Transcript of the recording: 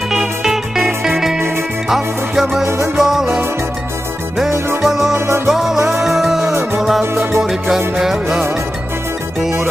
África, mãe de Angola, negro valor de Angola, mulata, cor e canela. Pura.